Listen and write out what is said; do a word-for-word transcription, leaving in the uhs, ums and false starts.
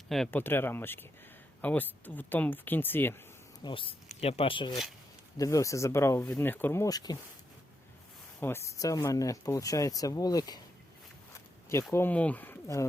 Е, По три рамочки. А ось в тому в кінці, ось я перше дивився, забирав від них кормушки. Ось це у мене виходить вулик, в якому е,